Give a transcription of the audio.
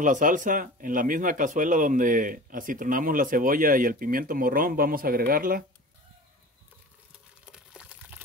La salsa en la misma cazuela donde acitronamos la cebolla y el pimiento morrón, vamos a agregarla.